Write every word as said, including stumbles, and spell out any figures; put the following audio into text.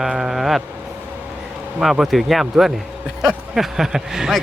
ดมาบ่ถึงย่ามตัวนี่ ไม่